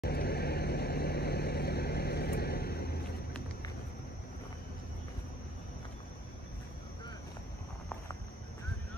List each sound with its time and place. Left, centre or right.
0.0 s vehicle: left